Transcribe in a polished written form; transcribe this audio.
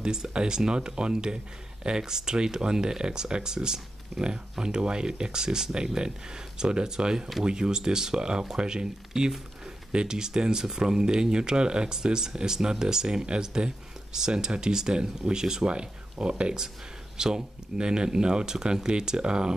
This is not on the x, straight on the x-axis, on the y-axis like that. So that's why we use this question, if the distance from the neutral axis is not the same as the center distance, which is y or x. So then now to calculate